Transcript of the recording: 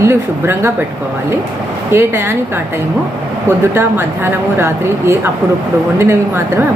ఇల్లు శుభ్రంగా పెట్టుకోవాలి. ఏ టయానికి ఆ టైము, పొద్దుట, మధ్యాహ్నము, రాత్రి అప్పుడప్పుడు వండినవి మాత్రమే.